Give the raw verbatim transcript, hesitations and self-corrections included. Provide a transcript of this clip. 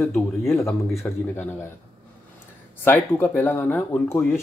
दूर, ये लता मंगेशकर जी ने गाना गाया था। साइड टू का पहला गाना है उनको ये।